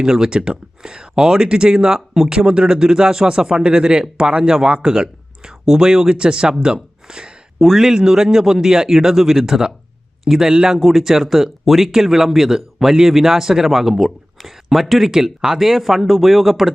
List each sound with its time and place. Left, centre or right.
0.0 s speech: centre
7.6 s speech: centre
7.9 s speech: centre
10.8 s speech: centre